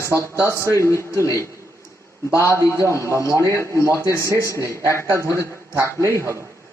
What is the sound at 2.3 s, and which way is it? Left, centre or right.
A man's voice, left.